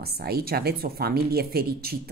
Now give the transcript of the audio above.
Aici aveți o familie fericită.